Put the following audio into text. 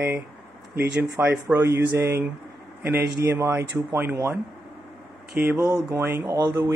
Legion 5 Pro using an HDMI 2.1 cable going all the way.